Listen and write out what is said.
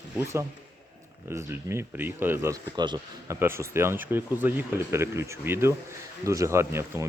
Буса з людьми приїхали. Зараз покажу на першу стояночку, яку заїхали, переключу відео. Дуже гарні автомобілі.